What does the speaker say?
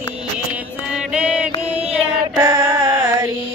चढ़ गई अटारी।